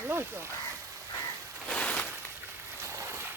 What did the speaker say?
വെള്ളം ഒഴിച്ചോ?